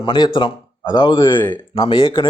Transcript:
மணிரத்னம், அதாவது நம்ம ஏற்கனவே.